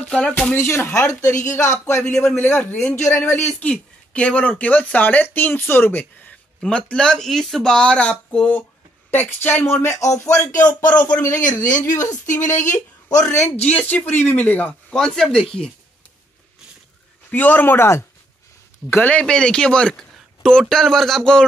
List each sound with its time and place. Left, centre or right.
0.6 s speech: left
2.3 s speech: left
3.6 s speech: centre
6.6 s speech: centre; by 10.4 s left
10.9 s speech: centre
11.2 s speech: left
13.2 s speech: centre
15.0 s speech: centre
17.3 s speech: left
19.0 s speech: centre